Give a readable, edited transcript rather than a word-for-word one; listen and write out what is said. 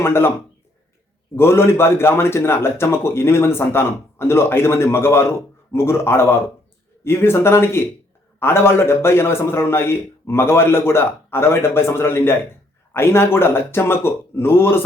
మండలం గోలోని బావి గ్రామానికి చెందిన లచ్చమ్మకు 8 మంది సంతానం. అందులో 5 మంది మగవారు, 3 ఆడవారు. ఈ వీరి సంతానానికి ఆడవాళ్ళలో 70-80 సంవత్సరాలు ఉన్నాయి, మగవారిలో కూడా 60-70 సంవత్సరాలు నిండాయి. అయినా కూడా లచ్చమ్మకు 100